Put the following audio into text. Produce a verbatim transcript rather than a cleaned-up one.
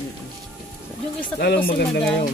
Yung isa po kasi, Lalong maganda madam, ngayon.